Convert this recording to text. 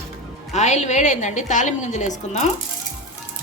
Oil వేడైందండి, తాలింపు గింజలు వేసుకుందాం.